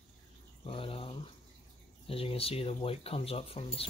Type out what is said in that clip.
But as you can see, the white comes up from the